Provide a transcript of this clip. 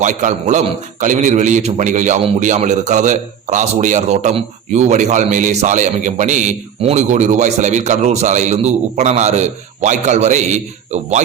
வாய்க்கால் மூலம் கழிவுநீர் வெளியேற்றும் பணிகள் யாவும் முடியாமல் இருக்கிறது. ராசுடையார் தோட்டம் வடிகால் மேலே சாலை அமைக்கும் பணி 3 கோடி ரூபாய் செலவில் கடலூர் சாலையிலிருந்து உப்பனாறு வாய்க்கால் வரை.